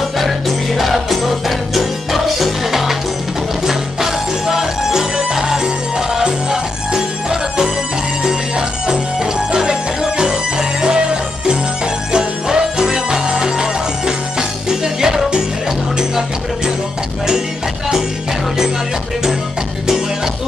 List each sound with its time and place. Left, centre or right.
0.2 s music: centre; by 16.7 s right